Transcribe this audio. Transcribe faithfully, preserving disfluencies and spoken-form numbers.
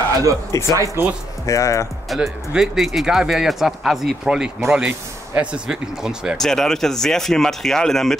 Also Ich sag- zeitlos. Ja, ja. Also wirklich, egal wer jetzt sagt, assi, prollig, mrollig, es ist wirklich ein Kunstwerk. Ja, dadurch, dass sehr viel Material in der Mitte